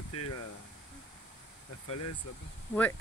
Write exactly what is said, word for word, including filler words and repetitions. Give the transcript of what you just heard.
La, la falaise là-bas. Ouais.